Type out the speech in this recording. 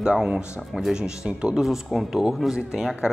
Da onça, onde a gente tem todos os contornos e tem a